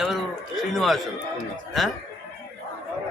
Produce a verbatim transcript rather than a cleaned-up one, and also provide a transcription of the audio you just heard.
ఎవరు? శ్రీనివాసుడు. ఆ?